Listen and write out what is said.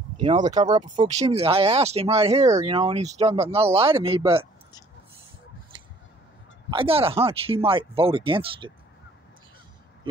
You know, the cover up of Fukushima. I asked him right here, you know, and he's done but not lie to me, but I got a hunch he might vote against it.